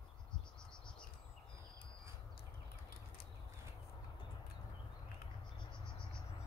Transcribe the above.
(no speech)